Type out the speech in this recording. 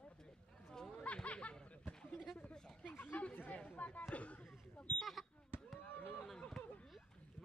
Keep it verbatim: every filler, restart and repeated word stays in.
Emang menang.